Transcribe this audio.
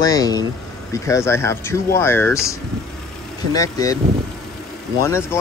Lane because I have two wires connected. One is going